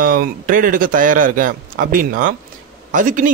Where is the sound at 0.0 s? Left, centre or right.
Right.